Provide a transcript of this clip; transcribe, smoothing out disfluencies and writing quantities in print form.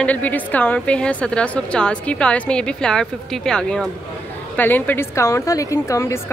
Sandal भी discount पे हैं 1750 की प्राइस में, ये भी फ्लैट 50 पे आ गए हैं। अब पहले इन पर डिस्काउंट था लेकिन कम डिस्काउंट।